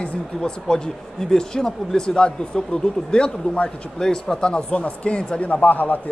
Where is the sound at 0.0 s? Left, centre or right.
Centre.